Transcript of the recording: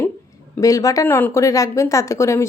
Bell button on করে রাখবেন, তাতে করে আমি